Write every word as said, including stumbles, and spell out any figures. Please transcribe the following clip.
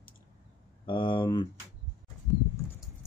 Um,